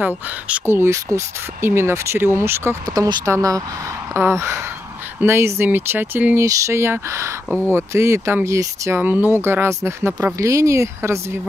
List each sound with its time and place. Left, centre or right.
0.7 s speech: right
2.9 s speech: right
3.3 s speech: right
4.1 s speech: right
9.0 s speech: right